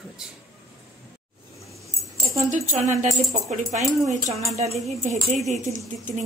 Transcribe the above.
ଦେଖନ୍ତୁ, ଚଣା ଡାଲି ପକୋଡ଼ି ପାଇଁ ମୁଁ ଏ ଚଣା ଡାଲିକି ଭେଦେଇ ଦେଇଥିଲି 2-3।